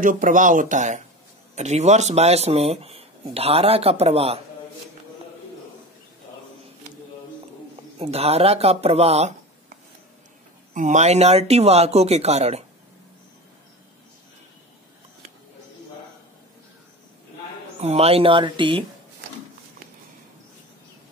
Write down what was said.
जो प्रवाह होता है रिवर्स बायस में, धारा का प्रवाह माइनॉरिटी वाहकों के कारण, माइनॉरिटी।